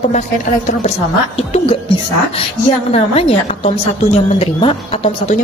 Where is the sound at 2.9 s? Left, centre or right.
Left.